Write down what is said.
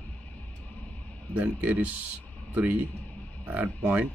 Then carries 3, add point.